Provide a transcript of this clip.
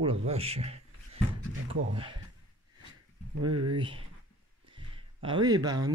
Oh la vache. D'accord. Oui, oui, oui. Ah oui, bah.